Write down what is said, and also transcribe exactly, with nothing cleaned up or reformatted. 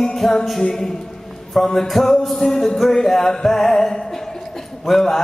Country, from the coast to the great outback. Well, I